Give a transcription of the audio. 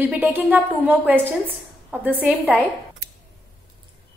We'll be taking up two more questions of the same type.